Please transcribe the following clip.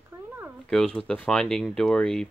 Goes with the Finding Dory.